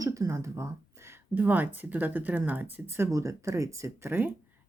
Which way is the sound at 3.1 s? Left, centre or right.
Right.